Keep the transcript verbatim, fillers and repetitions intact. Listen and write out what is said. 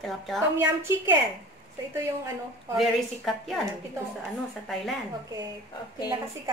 Tom Yum Chicken. So, ito yung ano. Very sikat yan dito sa ano, sa Thailand. Okay. Okay. Pinakasikat.